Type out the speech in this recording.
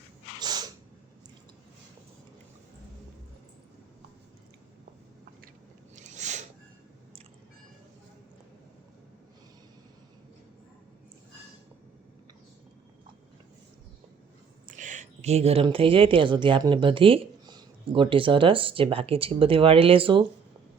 ઘી ગરમ થઈ જાય ત્યાં સુધી આપણે બધી ગોટી સરસ જે બાકી છે બધી વાળી લેશું.